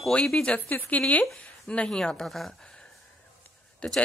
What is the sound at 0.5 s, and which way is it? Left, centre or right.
Speech, left.